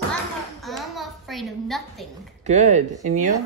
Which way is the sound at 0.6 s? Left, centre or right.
Centre.